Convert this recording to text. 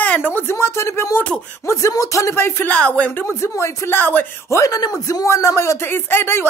Mudzimu a ṱhonifhe muthu, Mudzimu u ṱhonifha ipfi ḽawe, ndi Mudzimu wa ipfi ḽawe. Hoyunoni Mudzimu wa ṋama yoṱhe, is either you.